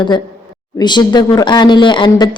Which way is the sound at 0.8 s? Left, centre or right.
Centre.